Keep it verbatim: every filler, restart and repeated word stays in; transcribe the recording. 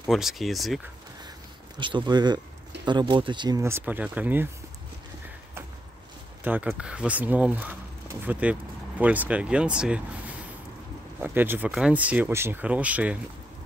Польский язык, чтобы работать именно с поляками, так как в основном в этой польской агенции, опять же, вакансии очень хорошие.